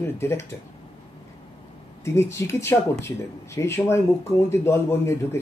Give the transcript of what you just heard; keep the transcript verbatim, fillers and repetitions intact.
Director, তিনি চিকিৎসা করছিলেন, সেই সময় মুখ্যমন্ত্রী দল বল নিয়ে ঢুকে।